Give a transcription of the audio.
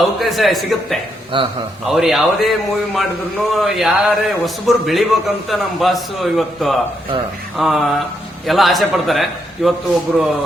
ಅವಕಾಶ ಸಿಗುತ್ತೆ. ಹಾ ಹಾ ಅವ್ರು ಯಾವುದೇ ಮೂವಿ ಮಾಡಿದ್ರು ಯಾರೇ ಹೊಸಬರು ಬೆಳಿಬೇಕಂತ ನಮ್ಮ ಬಾಸ್ ಇವತ್ತು ಎಲ್ಲ ಆಸೆ ಪಡ್ತಾರೆ. ಇವತ್ತು ಒಬ್ರು.